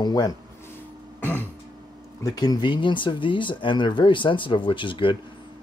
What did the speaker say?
When. The convenience of these, and they're very sensitive, which is good.